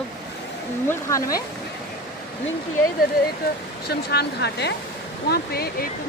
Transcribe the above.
मुल्थान में मिलती है। इधर एक शमशान घाट है, वहाँ पे एक।